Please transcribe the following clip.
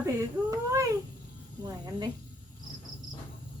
ถืออุ้ย เมื่อยกันเด้